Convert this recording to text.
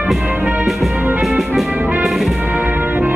(no speech)